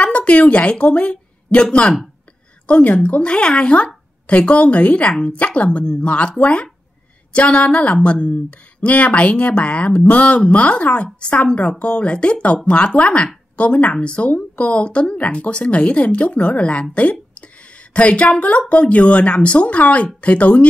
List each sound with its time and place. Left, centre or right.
0.0 s a woman's voice: left
3.2 s speech: centre
16.9 s a sound: left
17.9 s speech: left